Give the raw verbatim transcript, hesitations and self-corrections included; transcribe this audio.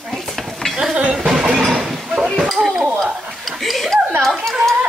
Right? Wait, what do you oh, Did you put milk in that?